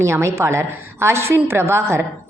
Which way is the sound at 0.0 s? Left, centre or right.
Right.